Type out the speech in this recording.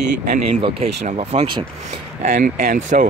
an invocation of a function. And so